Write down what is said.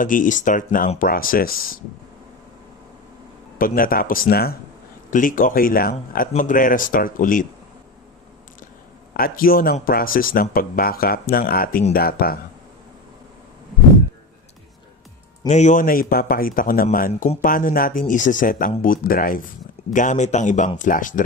Mag-i-start na ang process. Pag natapos na, click OK lang at magre-restart ulit. At yon ang process ng pag-backup ng ating data. Ngayon ay ipapakita ko naman kung paano natin ise-set ang boot drive gamit ang ibang flash drive.